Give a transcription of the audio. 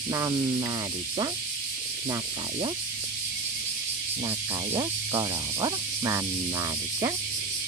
まんまるちゃん、仲良し。仲良し、ゴロゴロ、まんまるちゃん。